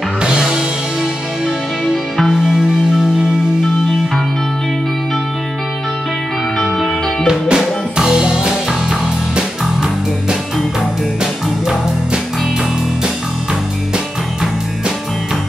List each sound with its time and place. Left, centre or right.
0.2 s music: centre
7.2 s music: centre
11.6 s music: centre